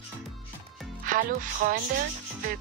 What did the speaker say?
Hallo Freunde,